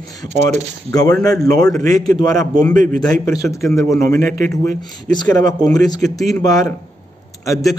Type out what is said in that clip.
और governor Lord रे के द्वारा बॉम्बे विधायी परिषद के अंदर वो नॉमिनेटेड हुए। इसके अलावा कांग्रेस के 3 बार अध्यक्ष।